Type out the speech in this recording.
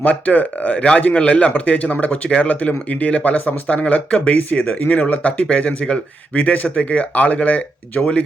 മറ്റ് രാജ്യങ്ങളിലെല്ലാം, പ്രത്യേകിച്ച് നമ്മുടെ കൊച്ചു കേരളത്തിലും ഇന്ത്യയിലെ പല സംസ്ഥാനങ്ങളൊക്കെ ബേസ് ചെയ്ത് ഇങ്ങനെയുള്ള തട്ടിപ്പ് ഏജൻസികൾ വിദേശത്തേക്ക് ആളുകളെ ജോലി.